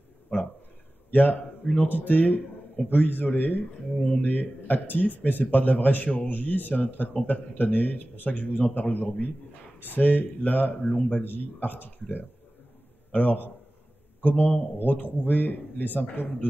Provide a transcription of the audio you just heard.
Voilà. Il y a une entité qu'on peut isoler, où on est actif, mais ce n'est pas de la vraie chirurgie, c'est un traitement percutané, c'est pour ça que je vous en parle aujourd'hui, c'est la lombalgie articulaire. Alors, comment retrouver les symptômes de